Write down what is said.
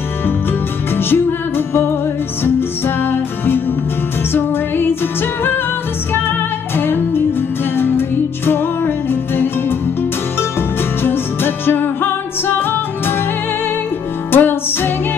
'Cause you have a voice inside of you, so raise it to the sky and you can reach for anything. Just let your heart song ring. Well, sing.